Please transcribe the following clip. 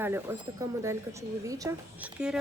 Далі ось така моделька чоловіча, шкіря.